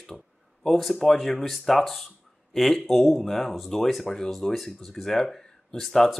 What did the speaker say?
Ou você pode ir no status e ou, né, os dois, você pode fazer os dois se você quiser, no status.